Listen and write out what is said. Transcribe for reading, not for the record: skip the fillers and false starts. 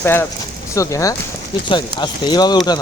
ওকে, হ্যাঁ, কিচ্ছু হয়নি, আস্তে এইভাবে উঠানো।